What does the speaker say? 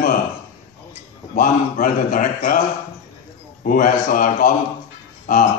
One brother director who has gone.